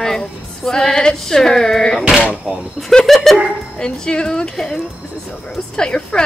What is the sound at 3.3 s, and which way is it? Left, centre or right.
Speech, centre.